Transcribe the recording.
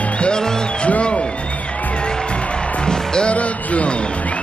Etta Jones. Etta Jones.